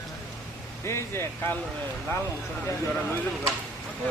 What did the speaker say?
এই যে কালো লাল অংশ।